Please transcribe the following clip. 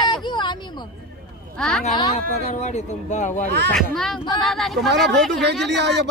घेऊ आम्ही मग. हा? पगार वाढी तुम वाढी. मग तो दादानी तुम्हारा फोटो खींच लिया ये.